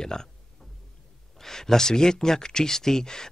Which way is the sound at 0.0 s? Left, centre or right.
Left.